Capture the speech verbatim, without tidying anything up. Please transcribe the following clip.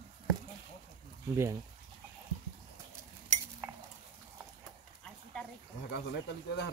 Bien. Así está rico. Esa calzoneta ni te deja.